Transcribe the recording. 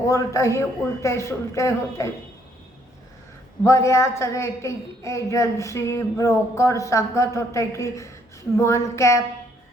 रिपोर्टही उलटे सुलटे होते. बऱ्याच rating agency, broker सांगत होते की स्मॉल कॅप.